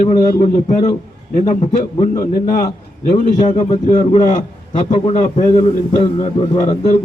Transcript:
గారు కూడా చెప్పారు. నిన్న రెవెన్యూ శాఖ మంత్రి గారు కూడా తప్పకుండా పేదలు నిరుపేదలు ఉన్నటువంటి వారందరూ.